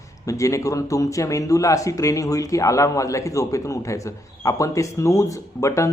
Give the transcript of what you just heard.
म्हणजे जेणेकरून तुमच्या मेंदूला अशी ट्रेनिंग होईल की अलार्म वाजला की झोपेतून उठायचं. आपण ते स्नूज बटन.